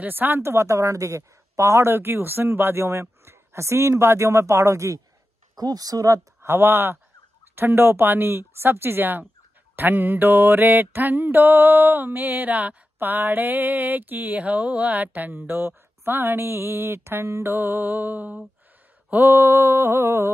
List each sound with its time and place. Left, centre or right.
0.0 s a woman's voice: right
5.6 s speech: right
6.4 s mantra: right
19.1 s a woman's voice: right